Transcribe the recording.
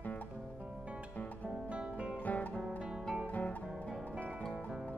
(no speech)